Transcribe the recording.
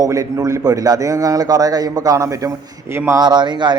കോവിലേറ്റിന്റെ ഉള്ളിൽ പെടില്ല. അധികം ഞങ്ങൾ കുറേ കഴിയുമ്പോൾ കാണാൻ പറ്റും ഈ മാറാലയും കാര്യങ്ങളും.